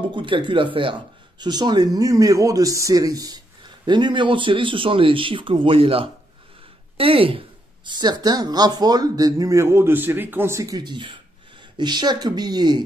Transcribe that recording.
Beaucoup de calculs à faire. Ce sont les numéros de série. Les numéros de série, ce sont les chiffres que vous voyez là. Et certains raffolent des numéros de série consécutifs. Et chaque billet